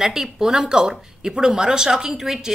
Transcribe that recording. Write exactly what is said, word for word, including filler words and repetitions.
నటి పూనం కౌర్ ఇప్పుడు మరో షాకింగ్ ట్వీట్.